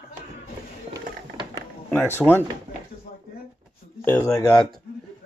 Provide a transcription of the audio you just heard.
Next one is I got